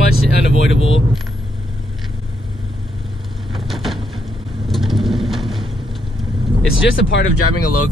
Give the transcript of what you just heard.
Much unavoidable. It's just a part of driving a low